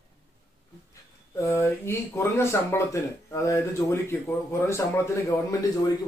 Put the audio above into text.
ഈ കുറഞ്ഞ ശമ്പളത്തിന്, അതായത് ജോലിക്ക് കുറഞ്ഞ ശമ്പളത്തിന് ഗവൺമെന്റ് ജോലിക്ക്.